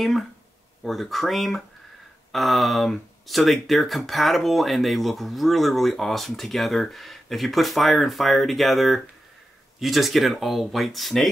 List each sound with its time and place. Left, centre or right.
0.8 s speech: centre